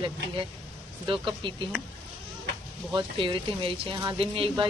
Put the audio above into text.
लगती है। 2 कप पीती हूँ, बहुत फेवरेट है मेरी चाय। हाँ, दिन में एक बार।